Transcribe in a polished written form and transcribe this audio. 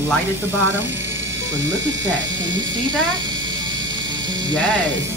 Light at the bottom, but look at that. Can you see that? Yes.